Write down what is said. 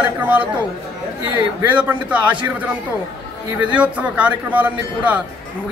కార్యక్రమాలతో ఈ వేద పండిత ఆశీర్వచనంతో ఈ విజయోత్సవ కార్యక్రమాలన్నీ కూడా.